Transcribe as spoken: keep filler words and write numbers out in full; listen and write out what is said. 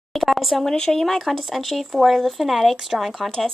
Hey guys, so I'm going to show you my contest entry for the Fanatics drawing contest.